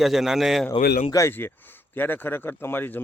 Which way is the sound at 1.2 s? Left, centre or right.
Left.